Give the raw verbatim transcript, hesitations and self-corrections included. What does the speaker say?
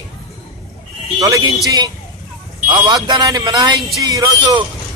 తొలగించి, ఆ వాగ్దానాన్ని మినహాయించి ఈరోజు.